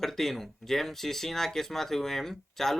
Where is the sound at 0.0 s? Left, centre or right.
Centre.